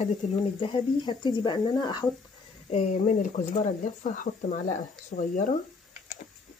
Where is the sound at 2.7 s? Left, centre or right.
Left.